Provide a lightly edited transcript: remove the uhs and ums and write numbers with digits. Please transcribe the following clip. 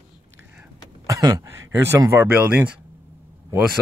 Here's some of our buildings. What's